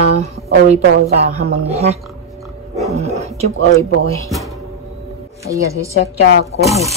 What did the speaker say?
Olive oil vào ha mọi người ha. Chút olive oil. Bây giờ thì sẽ cho của.